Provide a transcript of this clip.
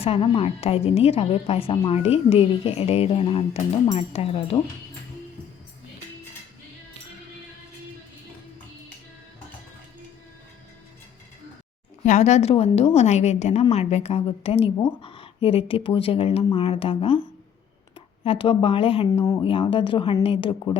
ಪಾಯಸನ ಮಾಡ್ತಾಯಿದ್ದೀನಿ. ರವೆ ಪಾಯಸ ಮಾಡಿ ದೇವಿಗೆ ಎಡೆ ಇಡೋಣ ಅಂತಂದು ಮಾಡ್ತಾ ಇರೋದು. ಯಾವುದಾದ್ರೂ ಒಂದು ನೈವೇದ್ಯನ ಮಾಡಬೇಕಾಗುತ್ತೆ ನೀವು ಈ ರೀತಿ ಪೂಜೆಗಳನ್ನ ಮಾಡಿದಾಗ. ಅಥವಾ ಬಾಳೆಹಣ್ಣು ಯಾವುದಾದ್ರೂ ಹಣ್ಣು ಇದ್ದರೂ ಕೂಡ.